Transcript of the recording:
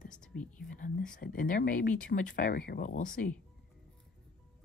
This to be even on this side. And there may be too much fiber here, but we'll see.